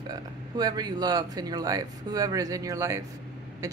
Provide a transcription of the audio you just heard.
Whoever you love in your life, whoever is in your life, it's